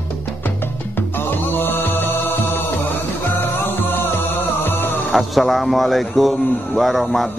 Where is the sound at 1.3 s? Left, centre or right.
Left.